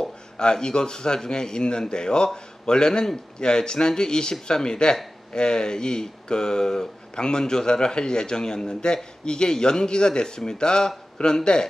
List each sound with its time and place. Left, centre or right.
0.4 s speech: left